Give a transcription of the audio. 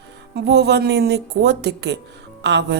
Бо вони не котики, а